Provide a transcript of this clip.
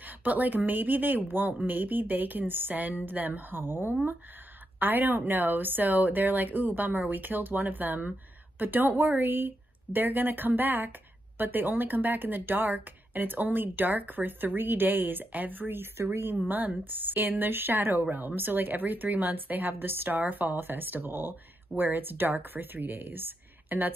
But like maybe they won't, maybe they can send them home. I don't know. So they're like, ooh, bummer, we killed one of them. But don't worry, they're gonna come back, but they only come back in the dark, and it's only dark for 3 days every 3 months in the Shadow Realm. So like every 3 months they have the Starfall Festival where it's dark for 3 days. And that's